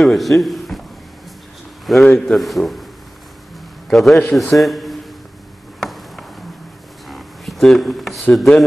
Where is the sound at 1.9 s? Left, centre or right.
Centre.